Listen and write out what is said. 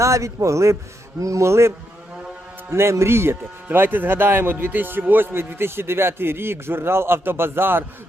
Навіть могли б не мріяти. Давайте згадаємо 2008-2009 рік, журнал «Автобазар».